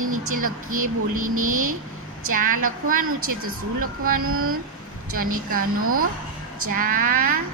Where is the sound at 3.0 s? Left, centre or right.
Right.